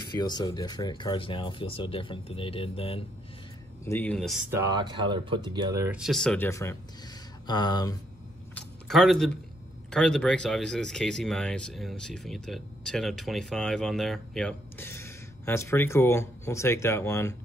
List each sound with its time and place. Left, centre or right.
0.0 s speech: centre
3.8 s speech: centre
8.5 s a sound: centre
9.8 s speech: centre